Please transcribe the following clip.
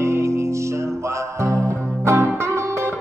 Nationwide.